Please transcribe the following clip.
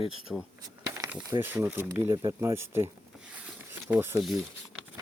Описано тут біля 15 способів.